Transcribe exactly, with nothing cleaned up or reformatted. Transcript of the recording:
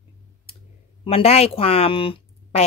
มันได้ความแป